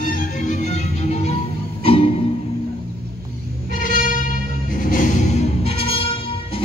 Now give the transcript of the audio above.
(no speech)